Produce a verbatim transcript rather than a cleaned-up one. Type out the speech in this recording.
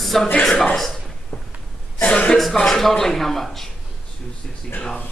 Some fixed cost. Some fixed cost totaling how much? Two sixty thousand.